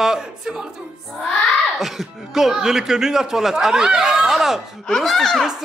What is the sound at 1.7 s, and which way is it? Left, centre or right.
Speech, centre.